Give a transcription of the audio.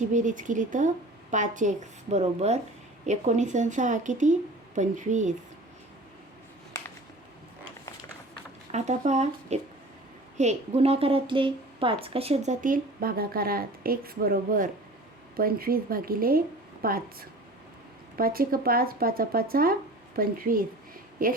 बेरीज केली तर 5x बरोबर 19 आणि 6 किती? 25. आता पहा, एक हे गुणाकारातले 5 कशात जातील? भागाकारात. एक्स बरोबर 25 भागिले 5. 5 एक 5, 5 5 25.